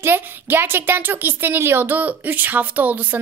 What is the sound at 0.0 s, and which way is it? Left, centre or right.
A woman's voice, right.